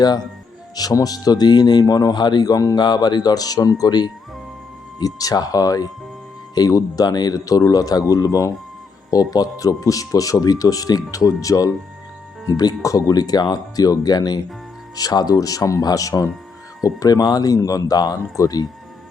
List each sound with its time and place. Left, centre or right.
0.8 s speech: left